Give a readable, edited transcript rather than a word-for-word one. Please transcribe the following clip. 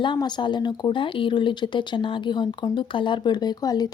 ಎಲ್ಲ ಮಸಾಲೆನೂ ಕೂಡ ಈರುಳ್ಳಿ ಜೊತೆ ಚೆನ್ನಾಗಿ ಹೊಂದ್ಕೊಂಡು ಕಲರ್ ಬಿಡಬೇಕು. ಅಲ್ಲಿ.